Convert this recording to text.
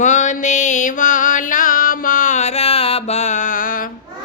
મને વાલા મારા બા.